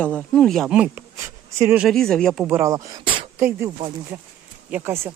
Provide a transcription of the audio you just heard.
Ну, я, ми б. Сережа різав, я побирала. Та йди в баню, гля. Якась.